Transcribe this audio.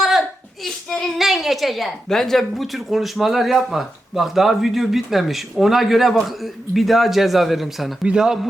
İşlerinden geçeceğim. Bence bu tür konuşmalar yapma. Bak daha video bitmemiş. Ona göre bak bir daha ceza veririm sana. Bir daha bu